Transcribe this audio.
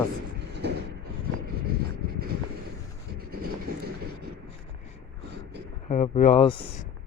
Viewers.